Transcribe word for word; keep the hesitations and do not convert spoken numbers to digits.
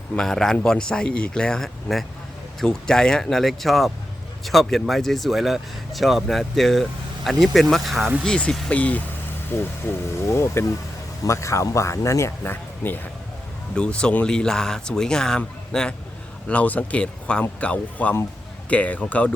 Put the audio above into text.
มาร้านบอนไซอีกแล้วฮะนะ ถูกใจฮะนาเล็กชอบ ชอบเห็นไม้สวยๆแล้วชอบนะ เจออันนี้เป็นมะขาม ยี่สิบ ปี โอ้โห เป็นมะขามหวานนะเนี่ยนะนี่ฮะ ดูทรงลีลาสวยงามนะ เราสังเกตความเก่าความแก่ของเขา